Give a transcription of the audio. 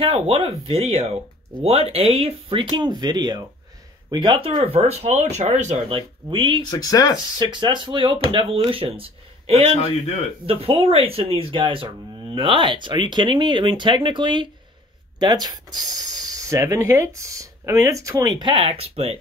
Cow, what a video. What a freaking video. We got the reverse holo Charizard. Like, we successfully opened Evolutions. And that's how you do it. The pull rates in these guys are nuts. Are you kidding me? I mean, technically, that's 7 hits. I mean, that's 20 packs, but